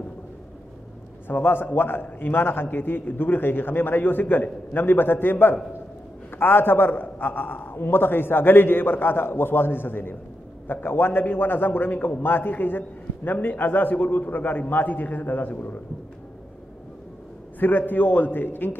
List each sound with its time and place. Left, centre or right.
1.2 s a man's voice: left
17.6 s a man's voice: left